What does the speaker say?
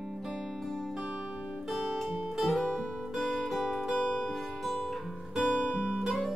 (no speech)